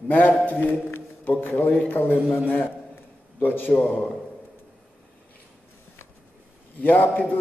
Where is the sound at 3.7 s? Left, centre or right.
Left.